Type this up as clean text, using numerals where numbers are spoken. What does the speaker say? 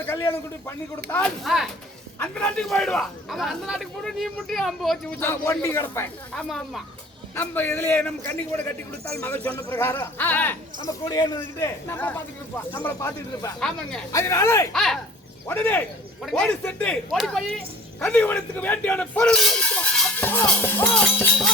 கல்யாணம் பண்ணி கொடுத்தால் அந்த நாட்டுக்கு போயிடுவா. ஆமா, அந்த நாட்டுக்கு போட்டு நீ மட்டும் அம்பு வச்சு நான் ஒண்டி கிடப்பேன். ஆமா ஆமா. நம்ம இதுலயே நம்ம கன்னி கூட கட்டி கொடுத்தால் மகன் சொன்ன பிரகாரம் நம்ம கூட நின்னுக்கிட்டு நம்மள பாத்துட்டு இருப்பான். நம்மள பாத்துட்டு இருப்பேன். ஆமாங்க. அதனால உடனே ஓடி சென்று ஓடி போய் கன்னிகூடத்துக்கு வேண்டியான பொருள் எடுத்து வா.